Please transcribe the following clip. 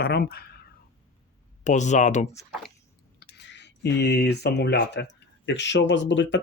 Позаду і замовляти. Якщо у вас будуть питання,